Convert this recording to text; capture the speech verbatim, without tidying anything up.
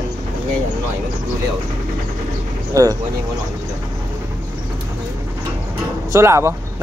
ใหญ่อย่างหน่อยมันดูเร็ว เออ หัวใหญ่หัวหน่อยอยู่เลย โซล่าปะ